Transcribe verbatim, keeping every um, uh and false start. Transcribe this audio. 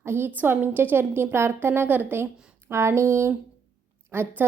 हीच स्वामींच्या चरणी प्रार्थना करते. आणि आजचा.